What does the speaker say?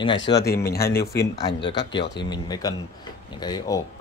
Nhưng ngày xưa thì mình hay lưu phim ảnh rồi các kiểu thì mình mới cần những cái ổ.